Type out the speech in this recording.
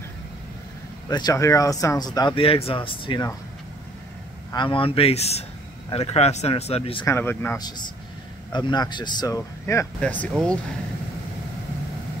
Let y'all hear how it sounds without the exhaust, you know. I'm on base at a craft center, so that'd be just kind of obnoxious. So yeah, that's the old.